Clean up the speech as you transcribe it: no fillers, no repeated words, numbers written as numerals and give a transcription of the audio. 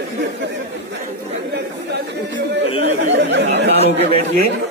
सावधान होके बैठिए।